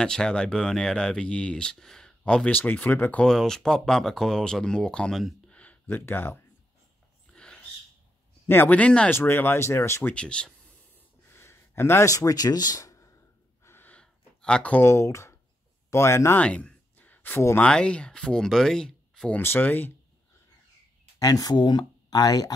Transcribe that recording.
That's how they burn out over years. Obviously, flipper coils, pop bumper coils are the more common that go. Now, within those relays, there are switches. And those switches are called by a name. Form A, Form B, Form C, and Form AA.